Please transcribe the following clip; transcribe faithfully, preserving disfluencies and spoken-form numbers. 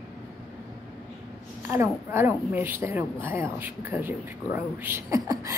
I don't, I don't miss that old house because it was gross.